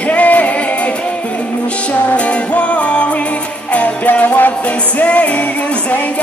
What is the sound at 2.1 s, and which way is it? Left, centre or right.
Music, left.